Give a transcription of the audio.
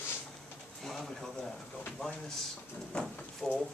What have I got there? I've got minus 4.